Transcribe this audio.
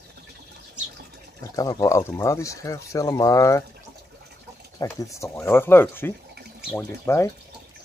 Hij kan ook wel automatisch scherp stellen, maar kijk, dit is toch wel heel erg leuk, zie? Mooi dichtbij.